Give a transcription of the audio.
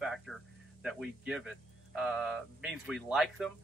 Factor that we give it means we like them.